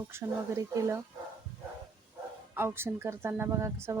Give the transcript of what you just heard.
औक्षण वगैरे केलं. औक्षण करताना बघा कसं.